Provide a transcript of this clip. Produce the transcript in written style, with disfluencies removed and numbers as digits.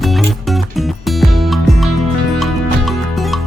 (no speech)